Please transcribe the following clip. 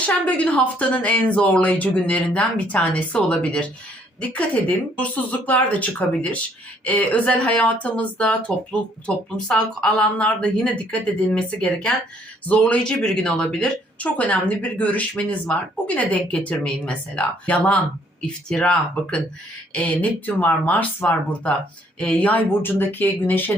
Perşembe günü haftanın en zorlayıcı günlerinden bir tanesi olabilir. Dikkat edin, huzursuzluklar da çıkabilir. Özel hayatımızda, toplumsal alanlarda yine dikkat edilmesi gereken zorlayıcı bir gün olabilir. Çok önemli bir görüşmeniz var. Bugüne denk getirmeyin mesela. Yalan, iftira, bakın Neptün var, Mars var burada. Yay burcundaki Güneş'e